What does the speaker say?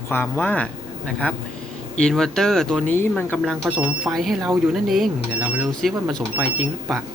ความว่านะครับ อินเวอร์เตอร์ตัวนี้มันกำลังผสมไฟให้เราอยู่นั่นเองเดี๋ยวเรามาดูซิว่ามันผสมไฟจริงหรือเปล่า